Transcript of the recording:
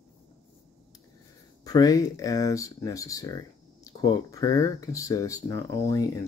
Pray as necessary. Quote, prayer consists not only in